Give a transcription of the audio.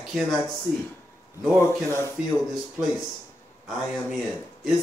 Cannot see, nor can I feel this place I am in. Is